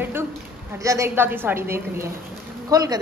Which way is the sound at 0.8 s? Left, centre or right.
Centre.